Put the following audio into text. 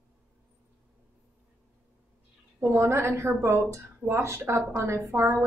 Moana and her boat washed up on a faraway.